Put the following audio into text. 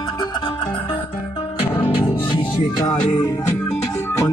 शीशे काले।